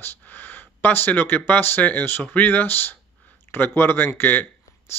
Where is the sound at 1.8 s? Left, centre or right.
Left.